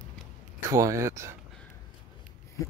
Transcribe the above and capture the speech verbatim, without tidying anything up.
Quiet.